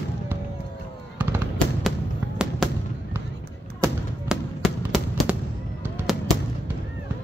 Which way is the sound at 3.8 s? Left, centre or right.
Centre.